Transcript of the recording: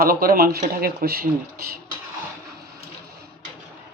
ভালো করে মাংসটাকে কষিয়ে নিচ্ছি।